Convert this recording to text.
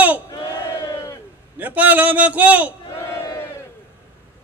नेपाल आमाको।